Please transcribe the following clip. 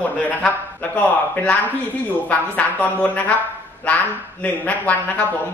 หมดเลยนะครับ แล้วก็เป็นร้านที่อยู่ฝั่งอีสานตอนบนนะครับ ร้าน1แม็กวันนะครับผม